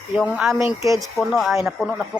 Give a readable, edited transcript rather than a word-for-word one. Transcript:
Yung aming cage puno ay napuno na po.